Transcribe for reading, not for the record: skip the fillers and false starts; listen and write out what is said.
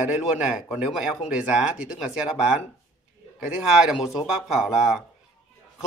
Đây luôn này. Còn nếu mà em không đề giá thì tức là xe đã bán. Cái thứ hai là một số bác bảo là.